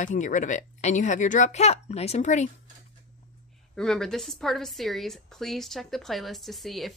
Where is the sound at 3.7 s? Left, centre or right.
Centre.